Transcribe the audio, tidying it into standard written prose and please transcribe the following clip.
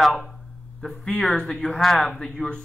The fears that you have that you're